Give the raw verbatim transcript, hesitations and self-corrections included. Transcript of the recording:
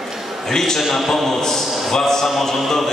Liczę na pomoc władz samorządowych.